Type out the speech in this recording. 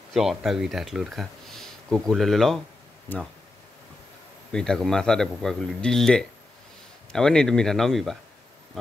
ကၠီၣ်တၢ်ဂ့ၢ်တၢ်ကျိၤတခါ ကိၢ်ကိၢ်လၢၤလၢၤလီၤ. မ့ၢ်တၢ်ကမၤသးဒီးပပှၤကလုာ်ဒ်လဲၣ်. အဝဲန့ၣ်တမ့ၢ်တၢ်နီတမံၤဘၣ်.